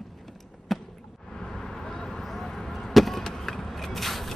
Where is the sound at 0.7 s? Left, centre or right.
Centre.